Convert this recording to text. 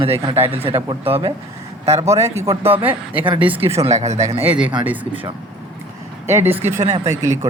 এখানে title set up করতে হবে। তারপরে কি করতে হবে, এখানে ডিসক্রিপশন লেখা আছে, দেখেন এই যে এখানে ডিসক্রিপশন, এই ডিসক্রিপশনে আপনাকে ক্লিক করতে।